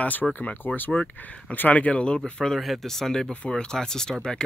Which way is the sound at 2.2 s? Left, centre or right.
Centre.